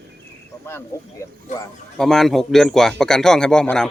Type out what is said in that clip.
ประมาณ6 เดือนกว่า ประมาณ6 เดือนกว่า ประกันท้องให้บ่หมอนำ